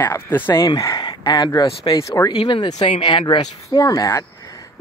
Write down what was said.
Have the same address space or even the same address format.